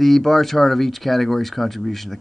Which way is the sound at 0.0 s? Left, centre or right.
Centre.